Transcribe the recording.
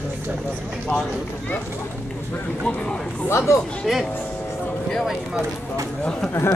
Vlado,